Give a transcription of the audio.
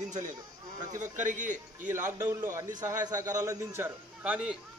అందించలేదు. ప్రతి ఒక్కరికి ఈ లాక్డౌన్ లో అన్ని సహాయ సహకారాలు అందించారు. కానీ